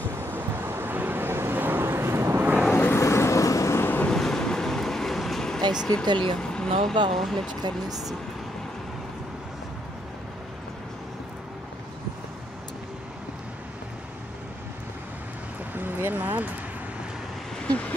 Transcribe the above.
Tá escrito ali, ó, Nova Orla de Cariacica. Não vê nada.